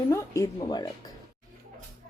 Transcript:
Eid Mobarak.